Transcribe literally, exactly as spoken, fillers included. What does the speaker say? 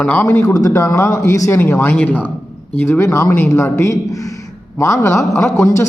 Nominee கொடுத்துட்டாங்கன்னா ஈஸியாக நீங்கள் வாங்கிடலாம். இதுவே நாமினி இல்லாட்டி வாங்கலாம், ஆனால் கொஞ்சம்.